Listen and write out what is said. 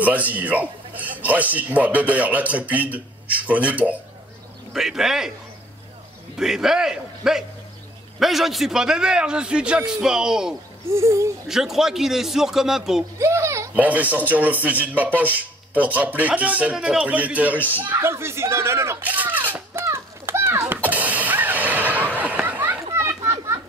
Vas-y, va. Récite-moi Bébert l'intrépide, je connais pas. Bébert? Bébert? Mais je ne suis pas Bébert, je suis Jack Sparrow. Je crois qu'il est sourd comme un pot. M'en vais sortir le fusil de ma poche pour te rappeler qui c'est le propriétaire ici. Pas le fusil, non, non, non, non.